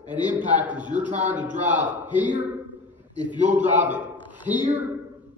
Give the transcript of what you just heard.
And impact is you're trying to drive here. If you'll drive it here,